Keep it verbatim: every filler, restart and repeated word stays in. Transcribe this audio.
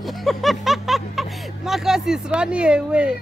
Marcus is running away.